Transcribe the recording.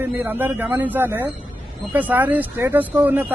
మీరు అందరూ గమనించాలి. ఒకసారి స్టేటస్ కో ఉన్న.